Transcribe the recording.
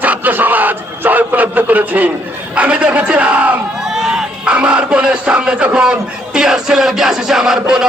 ছাত্র সমাজ সবাই উপলব্ধ করেছি। আমি দেখেছিলাম আমার বোনের সামনে যখন টিয়ার সেলের গ্যাস এসে আমার বোন।